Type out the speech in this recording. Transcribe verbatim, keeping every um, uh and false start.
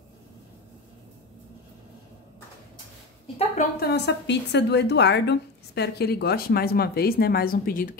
E tá pronta a nossa pizza do Eduardo. Espero que ele goste mais uma vez, né? Mais um pedido.